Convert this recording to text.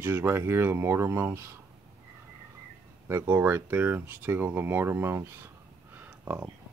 Just right here, the motor mounts that go right there. Just take off the motor mounts.